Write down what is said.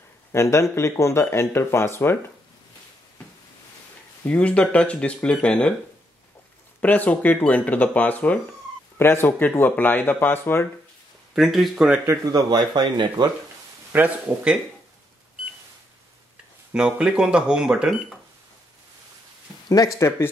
And then click on the enter password. Use the touch display panel. Press OK to enter the password. Press OK to apply the password. Printer is connected to the Wi-Fi network. Press OK. Now click on the home button. Next step is